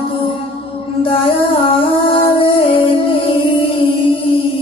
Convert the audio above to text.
දයාවෙනි.